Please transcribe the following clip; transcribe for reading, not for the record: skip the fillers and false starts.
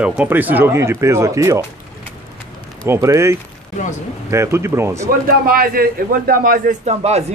Eu comprei esse joguinho de peso aqui, ó. Comprei. Bronze, né? É, tudo de bronze. Eu vou lhe dar mais esse tambazinho.